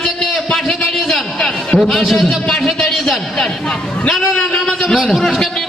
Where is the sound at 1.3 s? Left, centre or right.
Centre.